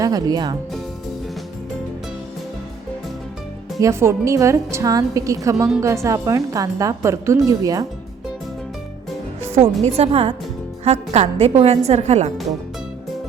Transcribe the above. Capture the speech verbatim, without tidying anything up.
घालूया. या फोडणीवर छानपैकी खमंग असा आपण कांदा परतून घेऊया. फोडणीचा भात हा कांदे पोह्यांसारखा लागतो.